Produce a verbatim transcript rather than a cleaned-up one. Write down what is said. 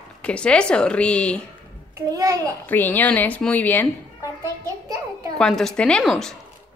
¿Qué es eso? Ri... Riñones. Riñones, muy bien. ¿Cuántos tenemos?